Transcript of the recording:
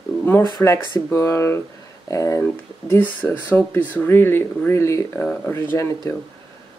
More flexible, and this soap is really, really regenerative.